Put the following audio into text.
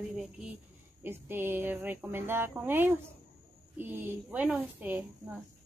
Vive aquí, recomendada con ellos. Y bueno, nos